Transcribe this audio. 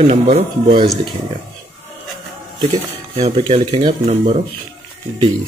Number of boys लिखेंगे आप, ठीक है। यहाँ पे क्या लिखेंगे आप, number of D.